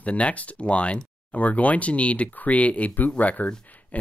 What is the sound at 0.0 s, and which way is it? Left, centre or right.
Speech, left.